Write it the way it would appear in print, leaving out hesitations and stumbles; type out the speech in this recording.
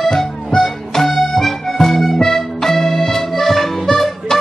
(no speech)